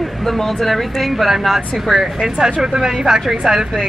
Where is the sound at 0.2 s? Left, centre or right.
Centre.